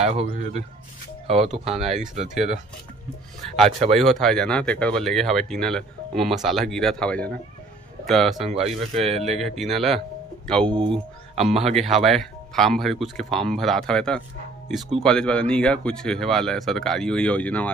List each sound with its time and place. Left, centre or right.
0.0 s speech: right
3.9 s speech: centre
8.5 s speech: centre
9.4 s speech: centre